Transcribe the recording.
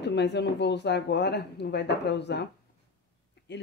Mas eu não vou usar agora, não vai dar pra usar. Ele